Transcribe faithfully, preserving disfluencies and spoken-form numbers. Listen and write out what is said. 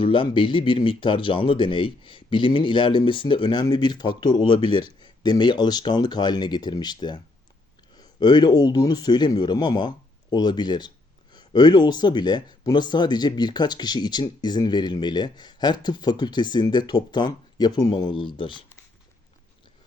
Belli bir miktar canlı deney, bilimin ilerlemesinde önemli bir faktör olabilir demeyi alışkanlık haline getirmişti. Öyle olduğunu söylemiyorum ama olabilir. Öyle olsa bile buna sadece birkaç kişi için izin verilmeli, her tıp fakültesinde toptan yapılmamalıdır.